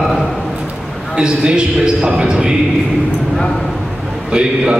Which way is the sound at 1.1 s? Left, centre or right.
Centre.